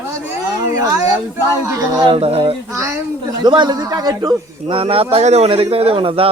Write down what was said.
Dubai lazy টাকা একটু। না না, টাকা দেবো না, এদিকে টাকা দেবো না, যা।